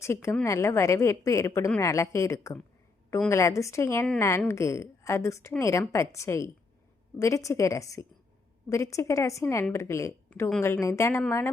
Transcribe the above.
சிக்கும் நல்ல வரவேற்பு ஏற்படும் நாளாக இருக்கும். உங்கள் அதிர்ஷ்ட எண் 4, அதிர்ஷ்ட நிறம் பச்சை. விருச்சிக ராசி. விருச்சிக ராசி நண்பர்களே, உங்கள் நிதானமான